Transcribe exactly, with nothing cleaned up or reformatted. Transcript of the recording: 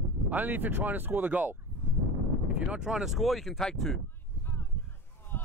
Only if you're trying to score the goal. If you're not trying to score, you can take two.